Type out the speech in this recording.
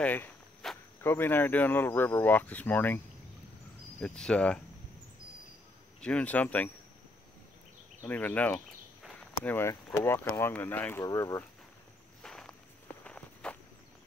Hey, Kobe and I are doing a little river walk this morning. It's June something. I don't even know. Anyway, we're walking along the Niangua River.